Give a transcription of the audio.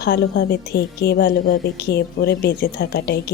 ভালোভাবে থেকে ভালোভাবে খেয়ে পরে বেঁচে থাকাটাই।